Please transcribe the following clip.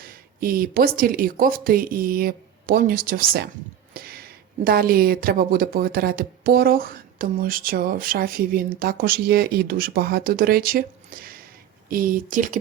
І постіль, і кофти, і повністю все. Далі треба буде повитирати порох, тому що в шафі він також є і дуже багато, до речі. І тільки